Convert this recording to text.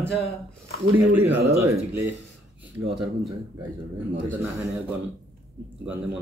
उडी उडी खाँदा। चपस्टिकले। यो अचार पनि छ है गाइजहरू है। त्यो त नखाने यार, गन्दै।